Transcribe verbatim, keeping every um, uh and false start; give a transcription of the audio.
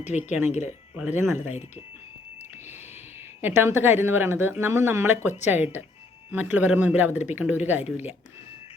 വെക്കുകയാണെങ്കിൽ വളരെ നല്ലതായിരിക്കും. എട്ടാമത്തെ കാര്യം എന്ന് പറയുന്നത്, നമ്മൾ നമ്മളെ കൊച്ചായിട്ട് മറ്റുള്ളവരുടെ മുൻപിൽ അവതരിപ്പിക്കേണ്ട ഒരു കാര്യമില്ല.